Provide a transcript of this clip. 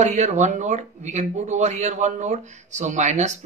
Here one node, we can put over here one node, so minus.